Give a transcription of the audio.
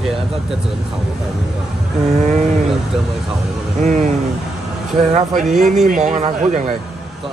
แล้วก็จะเสริมเข่าเข้าไปเรื่อยๆเจอมวยเข่าเลยพวกนี้ ชนะไฟนี้นี่มองอนาคตอย่างไร ก็